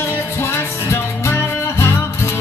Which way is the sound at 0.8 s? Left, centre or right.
Left.